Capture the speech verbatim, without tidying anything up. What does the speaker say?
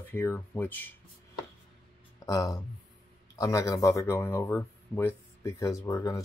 Here, which um, I'm not gonna bother going over with because we're gonna